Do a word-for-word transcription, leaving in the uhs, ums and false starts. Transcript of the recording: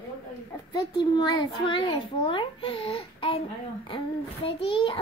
Fifty minus one is four, and, and fifty.